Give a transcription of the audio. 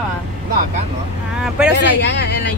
No, acá no. Ah, pero sí. Allá en la